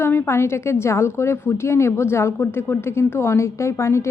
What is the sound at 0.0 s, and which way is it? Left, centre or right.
Speech, left.